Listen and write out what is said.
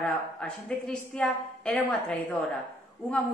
A xente cristiá era unha traidora, unha.